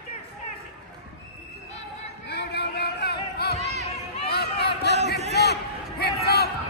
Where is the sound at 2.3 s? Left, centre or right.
Left.